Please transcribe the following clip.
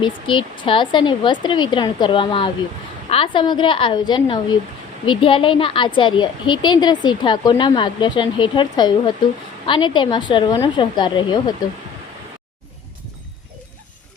Biscuit, છાશ અને વસ્ત્ર વિતરણ કરવામાં આવ્યું. આ સમગ્ર આયોજન નવયુગ વિદ્યાલયના આચાર્ય હિતેન્દ્રસિંહ ઠાકોરના માર્ગદર્શન હેઠળ થયું હતું અને તેમાં સર્વનો સહકાર રહ્યો હતો.